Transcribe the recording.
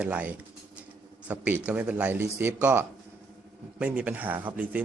เป็นไร speed ก็ไม่เป็นไร receive ก็ ไม่มีปัญหาครับ receive.